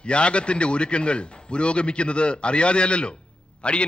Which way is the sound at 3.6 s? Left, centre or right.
Left.